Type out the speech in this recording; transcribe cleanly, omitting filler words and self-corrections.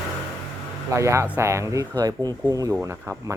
ระยะแสงที่เคยพุ่งๆอยู่นะครับมัน